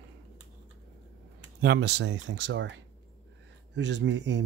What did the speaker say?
Not missing anything, sorry. It was just me aiming.